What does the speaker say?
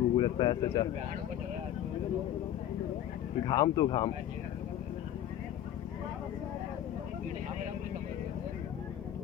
गुगुल्यात पाय त्याच्या घाम तो घाम.